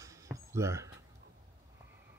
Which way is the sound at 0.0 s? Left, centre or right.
Right.